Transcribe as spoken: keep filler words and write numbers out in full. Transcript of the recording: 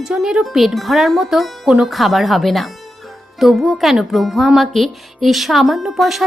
একজনেরও পেট ভরার মতো কোনো খাবার হবে না। তবুও কেন প্রভু আমাকে এই সামান্য পয়সা?